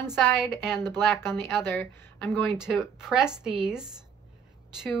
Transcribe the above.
Side and the black on the other. I'm going to press these to